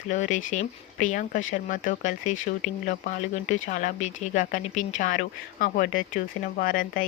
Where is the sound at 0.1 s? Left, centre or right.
Left.